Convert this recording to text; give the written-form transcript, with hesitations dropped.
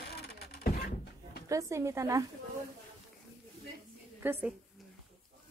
Grüezi miteinander. Grüezi.